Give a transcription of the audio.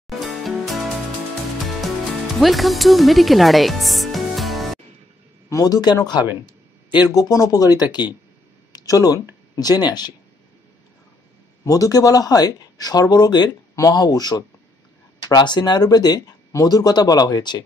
Welcome to Medical RX. মধু কেন খাবেন, এর গোপন উপকারিতা কি, চলুন জেনে আসি। মধুকে বলা হয় সর্বরোগের মহা ঔষধ। প্রাচীন আয়ুর্বেদে মধুর কথা বলা হয়েছে।